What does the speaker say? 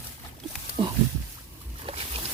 Oh.